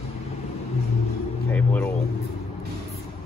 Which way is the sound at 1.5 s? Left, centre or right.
Centre.